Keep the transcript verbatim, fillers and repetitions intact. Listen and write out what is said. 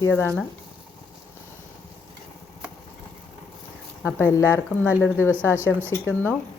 താണ്. അപ്പോൾ എല്ലാവർക്കും നല്ലൊരു ദിവസം ആശംസിക്കുന്നു.